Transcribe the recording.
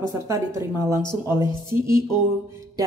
Peserta diterima langsung oleh CEO.